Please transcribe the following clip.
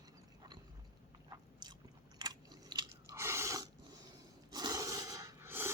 (no speech)